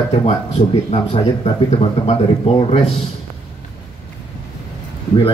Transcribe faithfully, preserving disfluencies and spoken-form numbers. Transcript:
Cuma Subdit enam saja, tetapi teman-teman dari Polres wilayah.